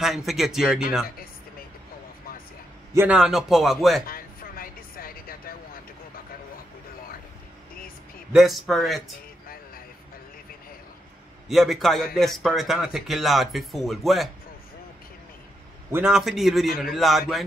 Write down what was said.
Time fi get your dinner. Underestimate the power of Marcia. Yuh nah no power, gweh. And from I decided that I want to go back and walk with the Lord, these people Desperate. Made my life a living hell. Yeah, because yuh desperate and a tek di Lord fi fool. Gweh. Provoking me. We nuh haffi deal wid yuh, you know, di Lord going